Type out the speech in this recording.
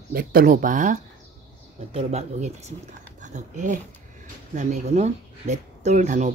맷돌호박. 맷돌호박 여기 됐습니다. 5개. 그 다음에 이거는 맷돌 단호박.